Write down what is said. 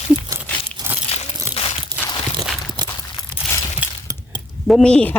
บ่มีค่ะ